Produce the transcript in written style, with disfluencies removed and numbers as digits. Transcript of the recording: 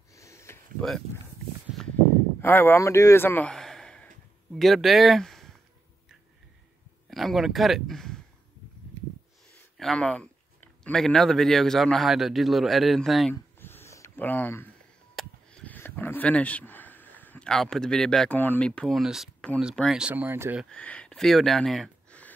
But all right, what I'm gonna do is I'm gonna get up there and I'm gonna cut it. And I'm gonna make another video because I don't know how to do the little editing thing. But when I'm finished, I'll put the video back on me pulling this branch somewhere into the field down here.